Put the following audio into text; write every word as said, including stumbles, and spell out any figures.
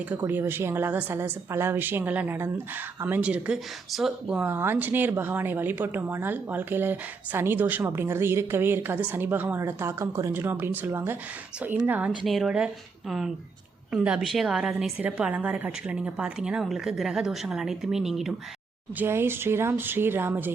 இருக்கக்கூடிய விஷயங்களாக சில பல விஷயங்கள்லாம் நடந் அமைஞ்சிருக்கு. ஸோ ஆஞ்சநேயர் பகவானை வழிபட்டோமானால் வாழ்க்கையில் சனி தோஷம் அப்படிங்கிறது இருக்கவே இருக்காது. சனி பகவானோட தாக்கம் குறைஞ்சிடும் அப்படின்னு சொல்லுவாங்க. ஸோ இந்த ஆஞ்சநேயரோட இந்த அபிஷேக ஆராதனை சிறப்பு அலங்கார காட்சிகளை நீங்கள் பார்த்தீங்கன்னா உங்களுக்கு கிரக தோஷங்கள் அனைத்துமே நீங்கிடும். ஜெய் ஸ்ரீராம், ஸ்ரீராம ஜெய்.